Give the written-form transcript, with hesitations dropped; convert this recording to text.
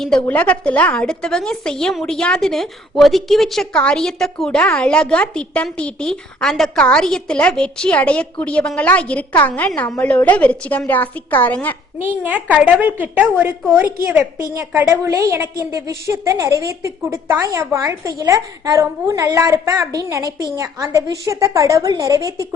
இந்த உலகத்துல அடுத்தவங்க செய்ய முடியாதுன்னு ஒதுக்கி வச்ச காரியத்தை கூட அழகா திட்டம் தீட்டி அந்த காரியத்துல வெற்றி அடையக்கூடியவங்களா இருக்காங்க நம்மளோட விருச்சிகம் ராசிக்காரங்க. நீங்க கடவுள்கிட்ட ஒரு கோரிக்கையை வைப்பீங்க, கடவுளே எனக்கு இந்த விஷயத்தை நிறைவேற்றி கொடுத்தா என் வாழ்க்கையில நான் ரொம்பவும் நல்லா இருப்பேன் அப்படின்னு நினைப்பீங்க. அந்த விஷயத்தை கடவுள் நிறைவேற்றி